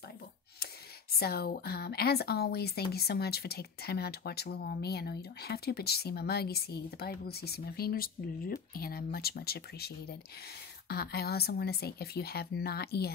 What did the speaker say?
Bible. So, as always, thank you so much for taking the time out to watch a little on me. I know you don't have to, but you see my mug, you see the Bibles, you see my fingers, and I'm much, much appreciated. I also want to say, if you have not yet